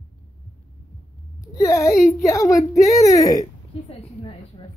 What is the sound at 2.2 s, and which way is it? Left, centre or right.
A woman's voice, centre.